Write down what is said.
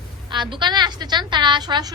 দোকানে আসতে চান তারা সরাসরি।